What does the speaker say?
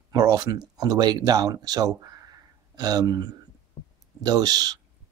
more often on the way down. So those